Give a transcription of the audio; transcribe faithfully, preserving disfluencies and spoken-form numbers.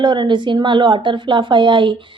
రెండు సినిమాలు utter flop అయ్యాయి.